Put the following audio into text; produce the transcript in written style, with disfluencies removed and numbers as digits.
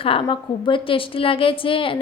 ખાવામાં ખૂબ જ ટેસ્ટી લાગે છે. અને